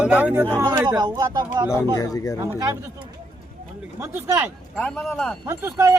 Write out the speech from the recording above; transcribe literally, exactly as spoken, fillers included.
लावून घ्यायची गॅरंटी. काय म्हणतोस तू? म्हणतोस काय? काय म्हणाला? म्हणतोस काय?